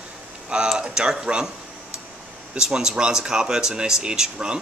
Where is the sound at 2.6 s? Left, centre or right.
Centre.